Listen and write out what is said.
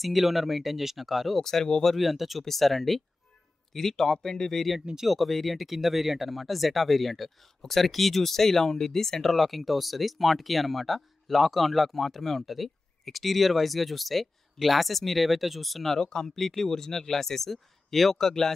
Single owner maintain చేసిన car. ఒకసారి over view అంతా చూపిస్తారండి. ఇది top end variant నుంచి ఒక వేరియంట్ కింద వేరియంట్ అనమాట, జెటా వేరియంట్. ఒకసారి కీ చూస్తే ఇలా ఉండిద్ది, సెంట్రల్ లాకింగ్తో వస్తుంది, స్మార్ట్ కీ అనమాట. లాక్ అన్లాక్ మాత్రమే ఉంటుంది. ఎక్స్టీరియర్ వైజ్గా చూస్తే గ్లాసెస్ మీరు ఏవైతే చూస్తున్నారో completely original glasses. ఏ ఒక్క గ్లాస్.